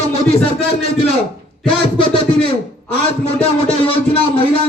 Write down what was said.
मोदी सरकारने दिलं, त्याच पद्धतीने आज मोठ्या मोठ्या योजना महिला.